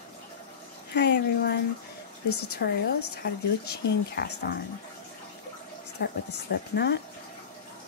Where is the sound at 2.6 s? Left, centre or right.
Left.